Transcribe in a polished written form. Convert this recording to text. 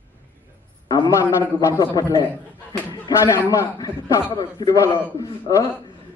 అమ్మ అన్నానికి మనసు ఒప్పట్లే, కానీ అమ్మ తప్పదు సినిమాలో.